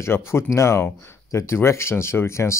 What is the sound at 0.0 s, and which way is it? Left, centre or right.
Speech, left.